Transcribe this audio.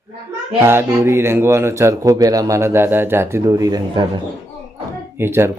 આ દોરી રંગવાનો ચરખો, પહેલાં મારા દાદા જાતે દોરી રંગતા હતા, એ ચરખો.